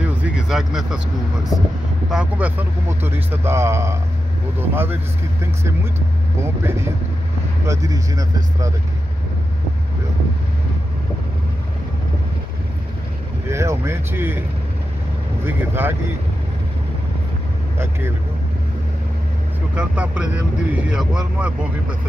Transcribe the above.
O zigue-zague nessas curvas. Tava conversando com o motorista da rodonave, ele disse que tem que ser muito bom perito para dirigir nessa estrada aqui. Viu? E realmente o zigue-zague é aquele, viu? Se o cara tá aprendendo a dirigir agora, não é bom vir para essa